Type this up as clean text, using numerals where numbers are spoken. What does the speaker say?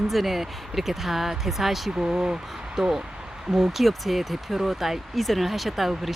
전에 이렇게 다 퇴사하시고 또 모 기업체의 대표로 다 이전을 하셨다고.